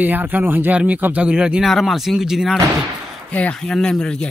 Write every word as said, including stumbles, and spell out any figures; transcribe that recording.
আর খান Rohingya army কবজা করি দিন আর মালসিং দিন আর। এ।